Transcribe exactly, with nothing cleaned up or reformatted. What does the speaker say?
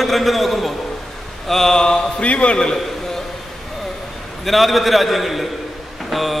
Trend നോക്കുമ്പോൾ free വേൾഡിൽ, ജനാധിപത്യ രാജ്യങ്ങളിൽ.